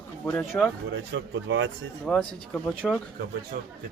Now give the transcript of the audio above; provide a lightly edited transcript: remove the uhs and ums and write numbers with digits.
Бурячок. Бурячок по 20, 20, кабачок. Кабачок.